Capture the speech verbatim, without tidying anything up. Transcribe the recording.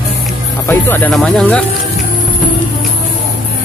Apa itu ada namanya enggak?